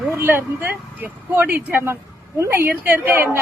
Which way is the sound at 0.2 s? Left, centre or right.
Right.